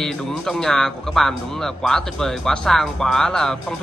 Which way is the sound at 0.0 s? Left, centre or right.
Centre.